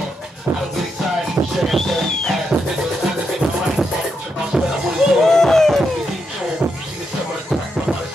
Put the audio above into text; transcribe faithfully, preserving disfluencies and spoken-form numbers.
I don't get excited, you say I'm very ass. Nigga, I just get my mic. I swear I wouldn't do no.